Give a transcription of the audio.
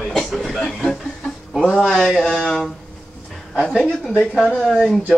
Banging? Well, I think they kind of enjoy.